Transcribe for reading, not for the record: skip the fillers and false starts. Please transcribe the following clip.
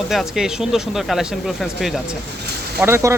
মধ্যে আজকে এই সুন্দর সুন্দর কালেকশনগুলো ফ্রেন্ডস পেয়ে যাচ্ছেন। অর্ডার করার।